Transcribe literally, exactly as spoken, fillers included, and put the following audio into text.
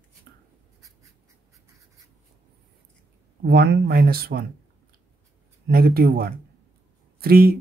one minus one, negative one, three.